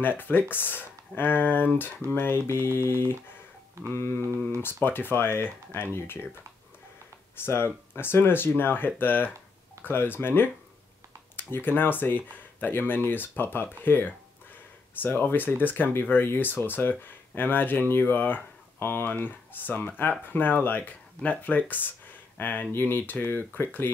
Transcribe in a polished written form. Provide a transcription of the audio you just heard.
Netflix and maybe Spotify and YouTube. So as soon as you now hit the close menu, you can now see that your menus pop up here. So obviously this can be very useful. So imagine you are on some app now like Netflix and you need to quickly